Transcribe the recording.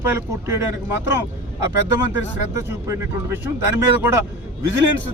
రూపాయలు కొట్టేయడానికి మాత్రం ఆ పెద్ద మంత్రి శ్రద్ధ చూపినటువంటి విషయం. దాని మీద కూడా విజిలెన్స్.